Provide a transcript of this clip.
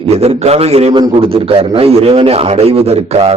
எதற்காக இறைவன் கொடுத்திருக்காருன்னா இறைவனை அடைவதற்காக.